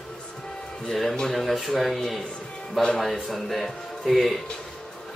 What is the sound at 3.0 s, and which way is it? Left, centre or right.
Speech, centre.